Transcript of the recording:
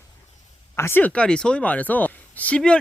아시아까리 소위 말해서 12월.